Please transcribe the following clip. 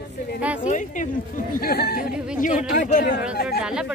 ऐसी यूट्यूबिंग चल रहा है, थोड़ा थोड़ा डालना।